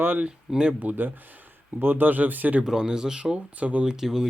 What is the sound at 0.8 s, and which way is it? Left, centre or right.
Speech, right.